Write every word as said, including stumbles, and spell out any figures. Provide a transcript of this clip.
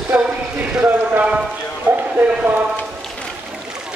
Stel iets dichter bij elkaar op de tegenplaats.